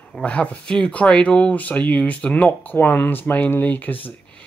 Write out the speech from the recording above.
I have a few cradles. I use the Knock ones mainly because